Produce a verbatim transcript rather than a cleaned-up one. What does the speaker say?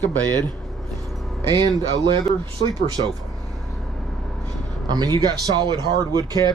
A bed and a leather sleeper sofa. I mean, you got solid hardwood cabinets.